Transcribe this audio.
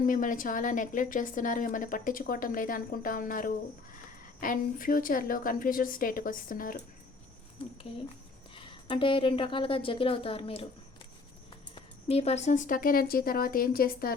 మిమ్మల్ని చాలా నెగ్లెక్ట్ చేస్తున్నారు, మిమ్మల్ని పట్టించుకోవటం లేదు అనుకుంటా ఉన్నారు. అండ్ ఫ్యూచర్లో కన్ఫ్యూజన్ స్టేట్కి వస్తున్నారు. ఓకే, అంటే రెండు రకాలుగా జగిల్ అవుతారు మీరు. మీ person stuck energy తర్వాత ఏం చేస్తారు?